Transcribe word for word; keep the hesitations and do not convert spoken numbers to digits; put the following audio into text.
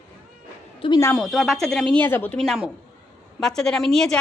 তুমি নামো, তোমার বাচ্চাদের আমি নিয়ে যাবো, তুমি নামো, বাচ্চাদের আমি নিয়ে যাই।